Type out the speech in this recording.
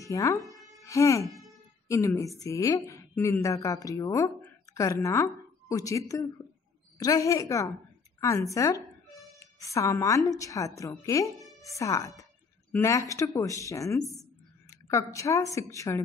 हैं। इनमें से निंदा का प्रयोग करना उचित रहेगा। आंसर सामान्य छात्रों के साथ। नेक्स्ट क्वेश्चन, कक्षा शिक्षण।